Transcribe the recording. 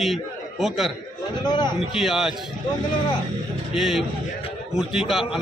होकर उनकी आज ये मूर्ति का।